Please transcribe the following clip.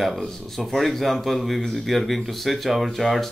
Levels. So for example, we are going to switch our charts.